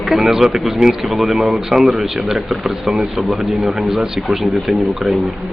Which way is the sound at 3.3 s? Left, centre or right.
Centre.